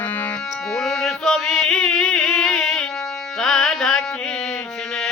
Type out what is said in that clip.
গুরুর ছবি রাধা কৃষ্ণের।